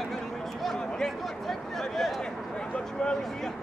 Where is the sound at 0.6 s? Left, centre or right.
Centre.